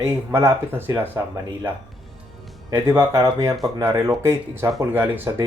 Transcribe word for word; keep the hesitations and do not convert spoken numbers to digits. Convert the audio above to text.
Ay malapit na sila sa Manila. Eh di ba karamihan pag na-relocate, example galing sa